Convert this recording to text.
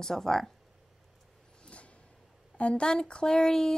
So far. And then clarity.